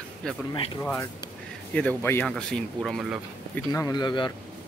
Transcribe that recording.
Jaipur metro art. ये देखो भाई यहाँ का सीन पूरा, मतलब इतना मतलब यार।